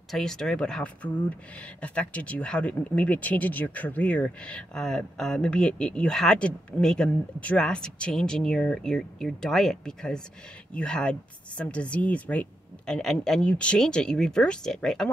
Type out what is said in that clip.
Tell you a story about how food affected you, maybe it changed your career. Maybe you had to make a drastic change in your diet because you had some disease, right? And you changed it, you reversed it, right?